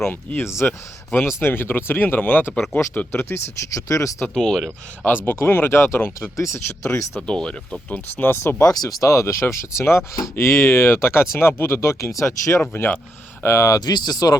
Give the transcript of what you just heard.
І з виносним гідроциліндром вона тепер коштує 3400 доларів, а з боковим радіатором 3300 доларів. Тобто на 100 баксів стала дешевша ціна, і така ціна буде до кінця червня. 240.